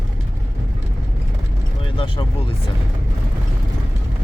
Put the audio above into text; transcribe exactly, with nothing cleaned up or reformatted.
Ну і наша вулиця.